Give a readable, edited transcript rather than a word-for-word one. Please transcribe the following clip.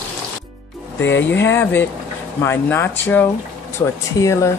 There you have it, my nacho tortilla.